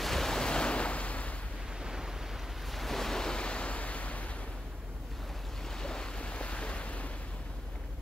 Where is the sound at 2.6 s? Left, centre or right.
Centre; by 4.3 s left.